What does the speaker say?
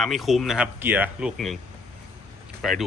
ไม่คุ้มนะครับ เกียร์ลูกหนึ่ง ไปดู